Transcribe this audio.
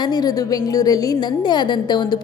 ನಾನಿರೋದು ಬೆಂಗಳೂರಲ್ಲಿ. ನನ್ನದೇ ಆದಂಥ ಒಂದು.